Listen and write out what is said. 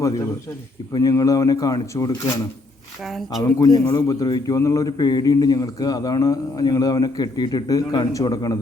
പതിവ്. ഇപ്പം ഞങ്ങൾ അവനെ കാണിച്ചു കൊടുക്കുകയാണ്. അവൻ കുഞ്ഞുങ്ങളെ ഉപദ്രവിക്കുമോ എന്നുള്ളൊരു പേടിയുണ്ട് ഞങ്ങൾക്ക്. അതാണ് ഞങ്ങൾ അവനെ കെട്ടിയിട്ടിട്ട് കാണിച്ചു കൊടുക്കണത്.